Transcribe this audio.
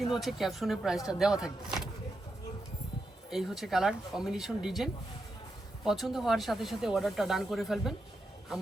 কিন্তু হচ্ছে ক্যাপশনের প্রাইসটা দেওয়া থাকবে। এই হচ্ছে colour combination, design. পছন্দ হওয়ার সাথে সাথে অর্ডারটা ডান করে ফেলবেন।